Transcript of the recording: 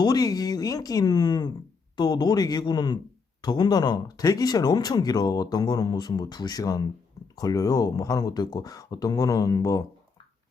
인기 있는 또 놀이기구는 더군다나 대기 시간이 엄청 길어. 어떤 거는 무슨 뭐 2시간 걸려요. 뭐 하는 것도 있고, 어떤 거는 뭐.